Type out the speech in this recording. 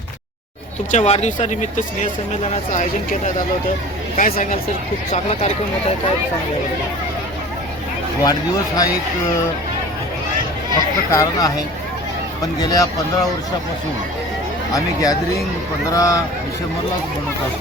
तुमच्या वाढदिवसानिमित्त स्नेहसंमेलनाचं आयोजन करण्यात आलं होतं. काय सांगाल सर? खूप चांगला कार्यक्रम होता, काय सांगाल याबद्दल? वाढदिवस हा एक फक्त कारण आहे, पण गेल्या 15 वर्षापासून आम्ही गॅदरिंग 15 डिसेंबरलाच बनवत असतो.